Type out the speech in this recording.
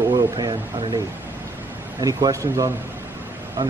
Oil pan underneath. Any questions on